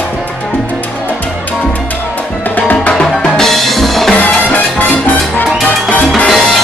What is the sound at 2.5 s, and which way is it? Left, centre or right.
Music, left.